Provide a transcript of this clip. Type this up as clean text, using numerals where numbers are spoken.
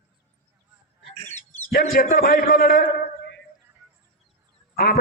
કેમ ચૈતરભાઈ એકલો લડે? આપણે.